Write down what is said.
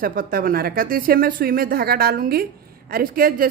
पत्ता बना रखा है। तो इसे मैं सुई में धागा डालूंगी और इसके।